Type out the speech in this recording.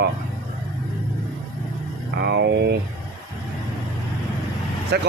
เอา ไส้กร